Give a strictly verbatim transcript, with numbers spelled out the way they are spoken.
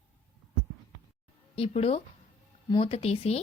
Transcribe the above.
ఇప్పుడు మూత తీసి.